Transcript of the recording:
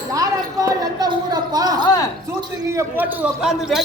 யாரப்பா, எந்த ஊரப்பா, சூத்துங்க போட்டு உட்காந்து.